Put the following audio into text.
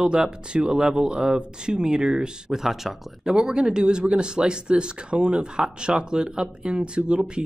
Filled up to a level of 2 meters with hot chocolate. Now what we're going to do is we're going to slice this cone of hot chocolate up into little pieces.